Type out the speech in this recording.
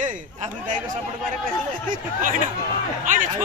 आफ्नो दाइको सपोर्ट गरेको। होइन।